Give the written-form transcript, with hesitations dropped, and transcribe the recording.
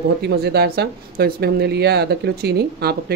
बहुत ही मज़ेदार सा। तो इसमें हमने लिया आधा किलो चीनी, आप अपने।